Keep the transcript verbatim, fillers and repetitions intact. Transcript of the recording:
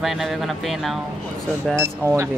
Right now we're gonna pay now. So that's all.